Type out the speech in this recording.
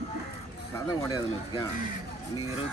சதம் உடையாதுன்னு வச்சுக்கேன். நீ.